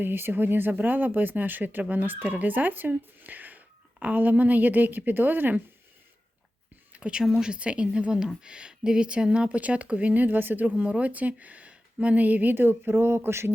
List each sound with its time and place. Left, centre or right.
0.0 s speech: right
0.7 s speech: right
7.0 s speech: right
7.3 s speech: centre
7.6 s speech: right
9.6 s speech: right
10.2 s speech: right
10.8 s speech: right
11.1 s speech: right
12.5 s a sound: right